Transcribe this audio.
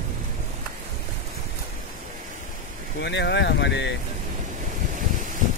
कोने है हमारे।